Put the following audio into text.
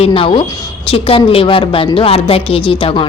ನಾವು chicken liver ಬಂದು ಅರ್ಧ ಕೆಜಿ ತಗೊಂಡು.